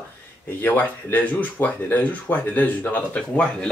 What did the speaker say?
هي 1 على 2 في 1 على 2 في 1 على 2، غتعطيكم 1.